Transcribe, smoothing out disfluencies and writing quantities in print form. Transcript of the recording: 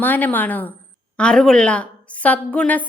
സമാനമാണ് അറിവുള്ള സദ്ഗുണ.